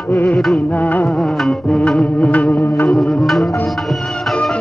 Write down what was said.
এরই নাম প্রেম।